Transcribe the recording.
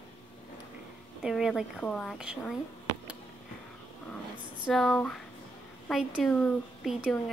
They're really cool, actually. So, might be doing